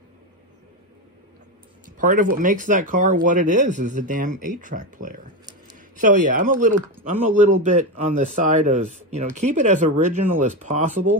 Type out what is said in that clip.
Part of what makes that car what it is is the damn 8-track player. So yeah, I'm a little bit on the side of, you know, keep it as original as possible.